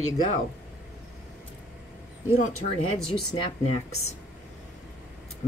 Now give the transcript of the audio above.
You go. You don't turn heads, you snap necks.